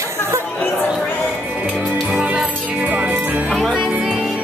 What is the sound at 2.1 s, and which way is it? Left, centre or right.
Music, right.